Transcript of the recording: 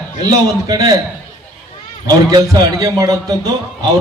ಎಲ್ಲ ಒಂದ್ ಕಡೆ ಅವ್ರ ಕೆಲಸ ಅಡಿಗೆ ಮಾಡೋಂಥದ್ದು ಅವ್ರ.